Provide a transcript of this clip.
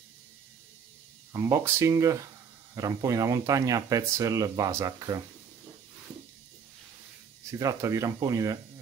Unboxing, ramponi da montagna Petzl Vasak. Si tratta di ramponi